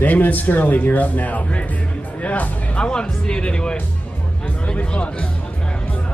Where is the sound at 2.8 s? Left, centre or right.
Left.